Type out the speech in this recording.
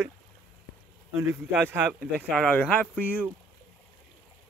And if you guys have, that's all I have for you.